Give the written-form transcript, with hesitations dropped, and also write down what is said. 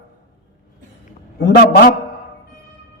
उंडा बाप।